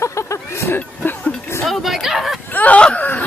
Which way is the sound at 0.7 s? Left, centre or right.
Left.